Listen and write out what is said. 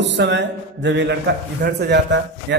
उस समय जब ये लड़का इधर से जाता है या